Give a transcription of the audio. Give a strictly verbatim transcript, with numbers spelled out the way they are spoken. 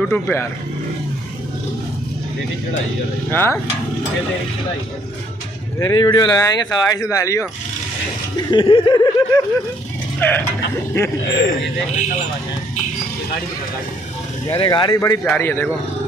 YouTube पे यार। हाँ तेरी वीडियो लगाएंगे सवाई से डालियो। यार ये गाड़ी बड़ी प्यारी है देखो।